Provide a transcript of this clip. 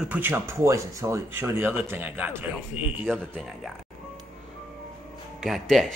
Put you on pause and show you the other thing I got today. Here's the other thing I got. Got this.